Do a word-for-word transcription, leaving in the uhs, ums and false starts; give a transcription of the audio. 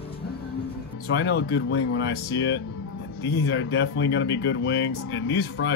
So I know a good wing when I see it. And these are definitely gonna be good wings, and these fries